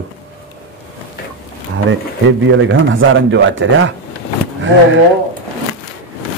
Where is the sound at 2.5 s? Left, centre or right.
Right.